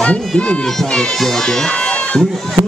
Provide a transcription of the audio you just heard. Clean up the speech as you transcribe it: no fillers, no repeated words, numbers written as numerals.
Whole dude is how it's there.